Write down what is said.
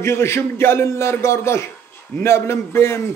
Yığışıb gəlirlər qardaş, nə bilim BMT.